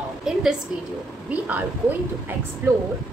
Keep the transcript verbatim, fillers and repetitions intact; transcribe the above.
In this video, we are going to explore